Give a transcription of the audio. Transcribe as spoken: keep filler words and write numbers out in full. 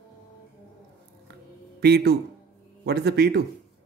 P two. What is the P two?